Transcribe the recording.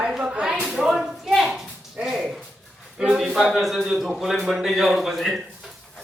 I don't care. એ. પેલું દીપા કરશે, જો ધોકો લઈને બંડાઈ જવાનું પછી.